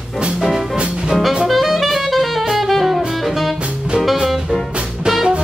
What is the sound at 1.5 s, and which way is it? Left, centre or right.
Saxophone, centre.